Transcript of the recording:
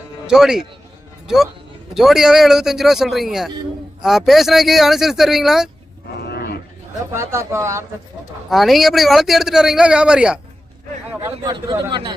ஜோடி ஜோடியாவே 75 ரூபா சொல்கிறீங்க. பேசுனாக்கி அனுசரித்து தருவீங்களா? நீங்கள் எப்படி வளர்த்தி எடுத்துட்டு வர்றீங்களா, வியாபாரியா?